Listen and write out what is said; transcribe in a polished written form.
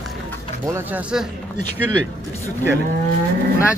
Bolachasi 2 kunlik, 2 sutkalik.